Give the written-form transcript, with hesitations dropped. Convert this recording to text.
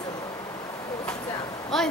什么？我是这样。